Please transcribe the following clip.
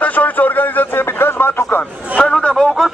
საერთაშორისო ორგანიზაციები დგას მათ უკან. ჩვენ უნდა მოვუგოთ.